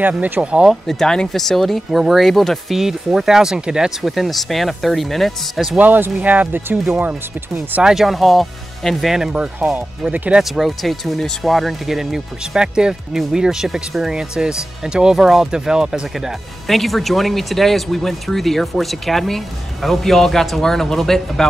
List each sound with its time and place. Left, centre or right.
0.4 s speech: right
0.8 s speech: centre
1.9 s speech: centre
2.7 s speech: centre
4.0 s speech: centre
5.8 s speech: right
7.8 s speech: centre
9.8 s speech: right
10.5 s speech: centre
11.1 s speech: centre
11.5 s speech: centre
12.5 s speech: centre
16.6 s speech: centre